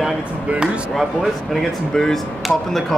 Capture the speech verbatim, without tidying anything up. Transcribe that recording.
Down, get some booze. Right, boys? Gonna get some booze, hop in the car.